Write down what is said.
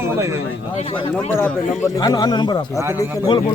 Number આપે, number. આનો number આપો. બોલ બોલ.